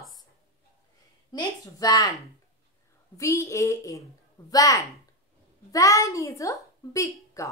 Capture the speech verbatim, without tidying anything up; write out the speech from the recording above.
Next, van. V A N, van. Van is a big car.